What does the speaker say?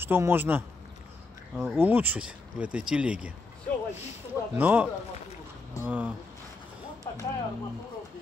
Что можно улучшить в этой телеге? Но.